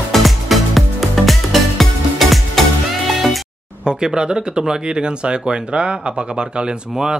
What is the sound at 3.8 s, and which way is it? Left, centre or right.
Speech, centre.